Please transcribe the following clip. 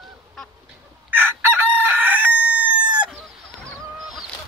(no speech)